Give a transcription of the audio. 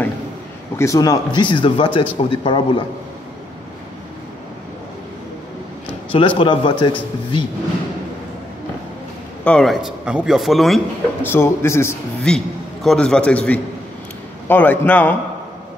Okay, so now this is the vertex of the parabola. So let's call that vertex V. All right, I hope you are following. So this is V. Call this vertex V. All right, now